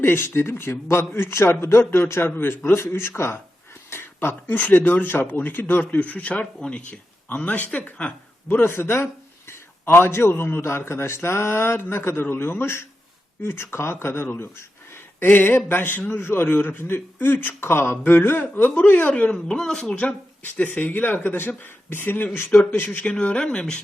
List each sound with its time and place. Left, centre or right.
0.0 s a man's voice: left; by 7.0 s centre
7.3 s speech: left
8.4 s a man's voice: left
19.1 s speech: centre
20.4 s a man's voice: left
23.2 s speech: centre